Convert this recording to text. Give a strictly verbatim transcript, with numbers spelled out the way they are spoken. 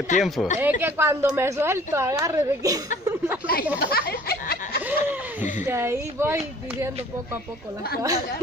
Tiempo. Es que cuando me suelto, agarre de que... Que ahí voy diciendo poco a poco las cosas.